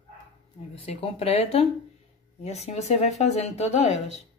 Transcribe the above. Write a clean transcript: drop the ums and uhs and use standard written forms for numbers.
Aí você completa e assim você vai fazendo todas elas.